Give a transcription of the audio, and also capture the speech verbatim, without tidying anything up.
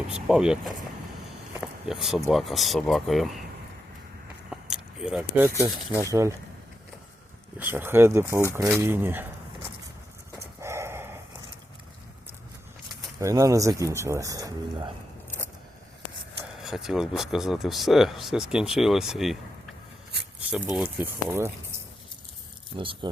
Спав як, як собака з собакою. І ракети, на жаль, і шахеди по Україні. Війна не закінчилась. Війна. Хотілося б сказати, все, все скінчилося і все було тихо, але не скажу.